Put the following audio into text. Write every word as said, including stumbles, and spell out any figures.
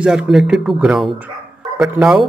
Are connected to ground. But now.